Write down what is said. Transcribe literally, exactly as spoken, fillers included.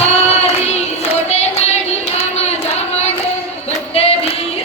واری، تہاڈے نال نی ماواں جاواں گے وڈے ویر۔